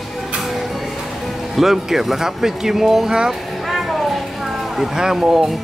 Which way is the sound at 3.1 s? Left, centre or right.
Centre.